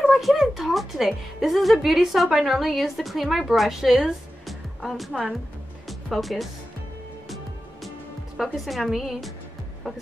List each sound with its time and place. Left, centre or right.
0.0 s a woman's voice: centre
5.9 s music: centre
8.4 s a woman's voice: centre